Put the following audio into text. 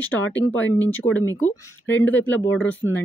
Starting point నుంచి కూడా మీకు రెండు వైపులా బోర్డర్ వస్తుందండి.